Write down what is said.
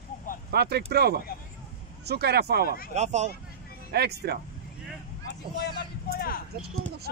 Patryk prowadź. Szukaj Rafała. Rafał. Ekstra.